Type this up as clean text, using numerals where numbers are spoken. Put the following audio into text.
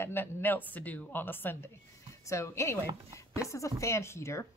Nothing else to do on a Sunday. So anyway, this is a fan heater.